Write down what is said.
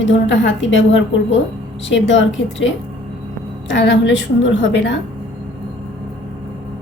দোনোটা হাতই ব্যবহার করব শেপ দেওয়ার ক্ষেত্রে, তা না হলে সুন্দর হবে না।